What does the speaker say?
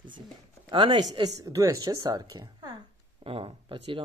Անայիս, էս դու ես չէ՞ սարքե։ Հա։ Ա, բայց իր։